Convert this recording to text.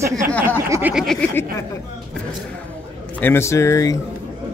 Emissary.